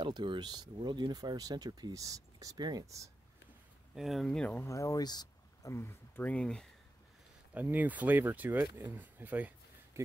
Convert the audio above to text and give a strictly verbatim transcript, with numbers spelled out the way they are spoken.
Tours, the World Unifier Centerpiece Experience. And, you know, I always, I'm bringing a new flavor to it, and if I get